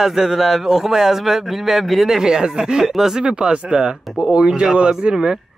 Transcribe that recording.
Yazdırdın abi? Okuma yazma bilmeyen birine mi yazdın? Nasıl bir pasta? Bu oyuncak olabilir mi?